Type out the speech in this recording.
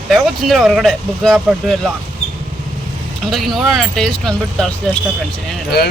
ಯಾವಾಗ ತಿಂದರೆ ಹೊರಗಡೆ ಬುಗ್ಗ ಪಡ್ಡು ಎಲ್ಲ. ಹಂಗಾಗಿ ನೋಡೋಣ ಟೇಸ್ಟ್ ಬಂದ್ಬಿಟ್ಟು ತರಿಸಿದೆ ಅಷ್ಟೇ ಫ್ರೆಂಡ್ಸ್, ಏನಿಲ್ಲ.